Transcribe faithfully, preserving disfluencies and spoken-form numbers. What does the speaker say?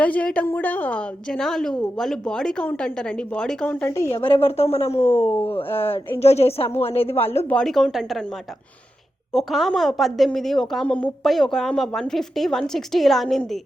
చేయటం కూడా జనాలు వాళ్ళు బాడీ కౌంట్ అంటారండి. బాడీ కౌంట్ అంటే ఎవరెవరితో మనము ఎంజాయ్ చేసాము అనేది వాళ్ళు బాడీ కౌంట్ అంటారనమాట. ఒక ఆమె పద్దెనిమిది, ఒక ఆమె ముప్పై, ఒక ఆమె one fifty, one sixty ఇలా అనింది.